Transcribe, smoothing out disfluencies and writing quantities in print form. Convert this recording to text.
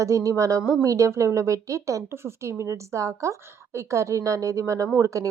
దీన్ని మనము మీడియం ఫ్లేమ్లో పెట్టి 10 to 15 minutes దాకా ఈ కర్రీని అనేది మనము.